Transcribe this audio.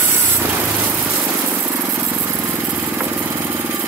(no speech)